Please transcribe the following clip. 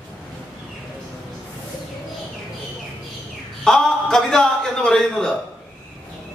ആ കവിത എന്ന് പറയുന്നത്.